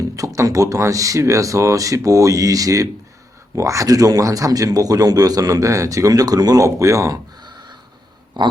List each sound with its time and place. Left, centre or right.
0.2 s speech: right
7.4 s a sound: right
8.4 s speech: right